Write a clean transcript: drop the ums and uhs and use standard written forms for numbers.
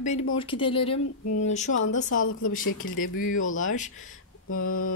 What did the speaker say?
Benim orkidelerim şu anda sağlıklı bir şekilde büyüyorlar.